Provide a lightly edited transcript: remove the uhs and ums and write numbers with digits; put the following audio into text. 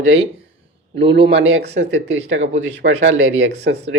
অনুযায়ী লুলু money exchange 33 টাকা 25 পয়সা, লেরি এক্সচেঞ্জ।